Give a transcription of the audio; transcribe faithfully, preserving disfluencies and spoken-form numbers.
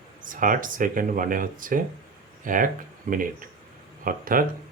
ষাট সেকেন্ড মানে হচ্ছে এক মিনিট, অর্থাৎ।